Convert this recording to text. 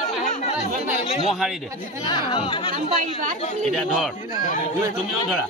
মোহাৰি দে। এতিয়া ধৰ, তুমিও ধৰা।